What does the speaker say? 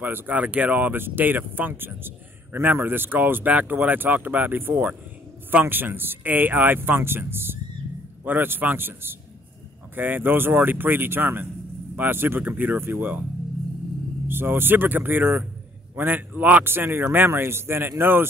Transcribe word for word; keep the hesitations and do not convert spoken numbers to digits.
But it's got to get all of its data functions. Remember, this goes back to what I talked about before. Functions, A I functions. What are its functions? Okay, those are already predetermined by a supercomputer, if you will. So a supercomputer, when it locks into your memories, then it knows